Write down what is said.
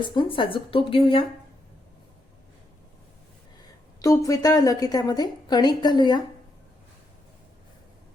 Spoon साजूक तूप घेऊया. तूप वितळलं की त्यामध्ये कणिक घालूया.